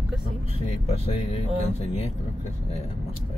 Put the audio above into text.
Que sí. Sí, pasé y te enseñé, creo que es allá, más para